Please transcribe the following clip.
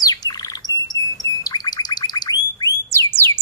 (no speech)